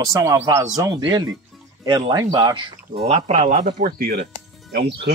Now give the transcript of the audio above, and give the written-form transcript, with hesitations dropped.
Noção, a vazão dele é lá embaixo, lá para lá da porteira. É um cano.